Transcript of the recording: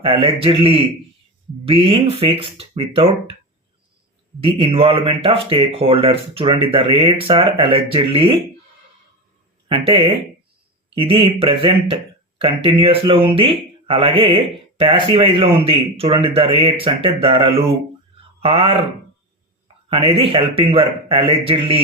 Allegedly being fixed without the involvement of stakeholders. చూడండి, the rates are allegedly అంటే ఇది present కంటిన్యూస్లో ఉంది, అలాగే ప్యాసివైజ్లో ఉంది. చూడండి, the rates అంటే ధరలు, ఆర్ అనేది helping verb, allegedly.